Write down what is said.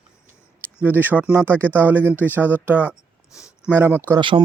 যদি শর্ট না থাকে তাহলে কিন্তু এই চার্জারটা মেরামত করা সম্ভব।